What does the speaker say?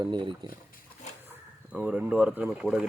பண்ணி இருக்கேன். ஒரு 2 வாரத்தில் நம்ம கூட.